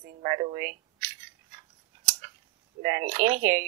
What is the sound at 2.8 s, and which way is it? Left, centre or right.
Speech, centre.